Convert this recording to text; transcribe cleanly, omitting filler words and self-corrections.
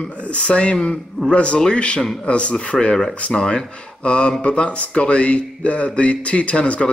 Same resolution as the FRIR X9, but that's got the T10 has got a